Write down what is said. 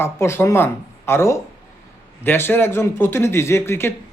প্রাপ্য সম্মান আরও দেশের একজন প্রতিনিধি যে ক্রিকেট।